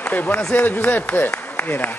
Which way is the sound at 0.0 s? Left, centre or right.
Left.